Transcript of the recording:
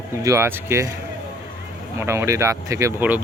পুজো আজকে মোটামুটি রাত থেকে ভোর।